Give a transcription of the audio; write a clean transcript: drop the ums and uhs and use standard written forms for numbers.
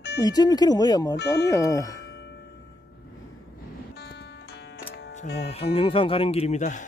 2.1km 뭐야, 말도 아니야. 자, 황령산 가는 길입니다.